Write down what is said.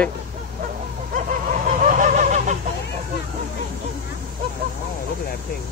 Oh, look at that thing.